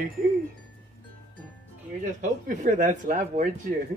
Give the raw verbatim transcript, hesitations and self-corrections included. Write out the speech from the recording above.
You were just hoping for that slap, weren't you?